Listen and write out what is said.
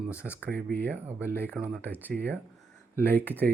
ഒന്ന് സബ്സ്ക്രൈബ് ചെയ്യുക, ബെല്ലൈക്കൺ ഒന്ന് ടച്ച് ചെയ്യുക, ലൈക്ക് ചെയ്യുക.